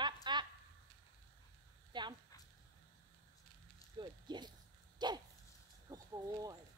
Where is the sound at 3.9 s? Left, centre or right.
Centre.